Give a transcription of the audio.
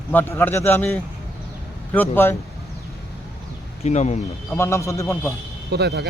বা টাকাটা যাতে আমি ফেরত পাই। কি নাম আপনার? আমার নাম সন্দীপন পাল। কোথায় থাকেন?